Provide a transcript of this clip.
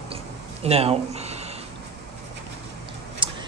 Now,